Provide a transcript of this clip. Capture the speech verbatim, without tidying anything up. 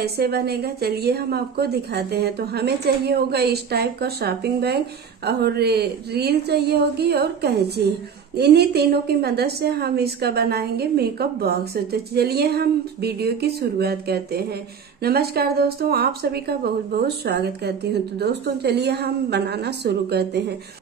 कैसे बनेगा चलिए हम आपको दिखाते हैं। तो हमें चाहिए होगा इस टाइप का शॉपिंग बैग और रील चाहिए होगी और कैंची। इन्हीं तीनों की मदद से हम इसका बनाएंगे मेकअप बॉक्स। तो चलिए हम वीडियो की शुरुआत करते हैं। नमस्कार दोस्तों, आप सभी का बहुत बहुत स्वागत करती हूँ। तो दोस्तों चलिए हम बनाना शुरू करते हैं।